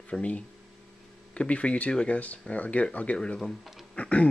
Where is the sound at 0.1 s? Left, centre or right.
Left.